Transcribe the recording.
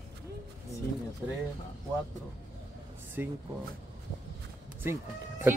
5, 3, 4, 5, 5.